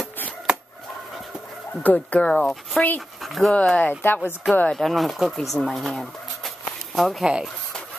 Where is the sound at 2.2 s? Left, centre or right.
Centre.